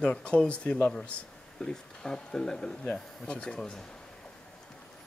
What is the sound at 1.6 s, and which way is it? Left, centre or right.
Speech, centre.